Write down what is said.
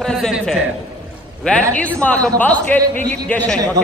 Präsente. Wer ist machen Basket, wie gibt Geschenk.